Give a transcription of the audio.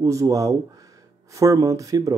usual, formando fibrose.